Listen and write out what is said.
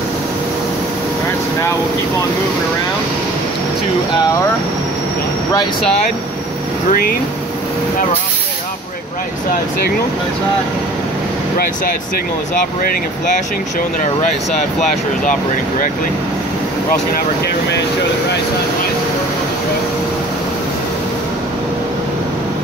All right, so now we'll keep on moving around to our right side, green. Have our operator operate right side signal. Right side signal is operating and flashing, showing that our right side flasher is operating correctly. We're also gonna have our cameraman show that right side lights work on the truck.